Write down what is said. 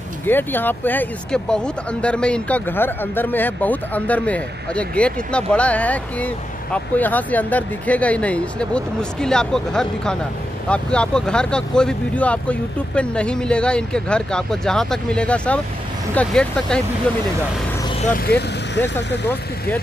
Gate यहाँ पे है, इसके बहुत अंदर में इनका घर अंदर में है, बहुत अंदर में है। और ये गेट इतना बड़ा है कि आपको यहाँ से अंदर दिखेगा ही नहीं, इसलिए बहुत मुश्किल है आपको घर दिखाना। आपको घर का कोई भी वीडियो आपको यूट्यूब पे नहीं मिलेगा इनके घर का, आपको जहाँ तक मिलेगा सब इनका गेट तक का ही वीडियो मिलेगा। तो आप गेट देख सकते हैं दोस्त कि गेट।